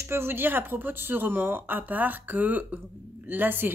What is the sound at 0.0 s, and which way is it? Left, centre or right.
Speech, right.